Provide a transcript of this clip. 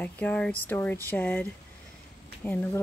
Backyard storage shed and a little